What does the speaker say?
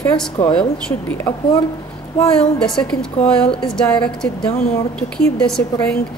First coil should be upward, while the second coil is directed downward to keep the spring.